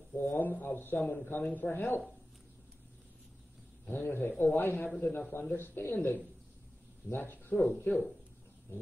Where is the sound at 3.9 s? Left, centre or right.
Left.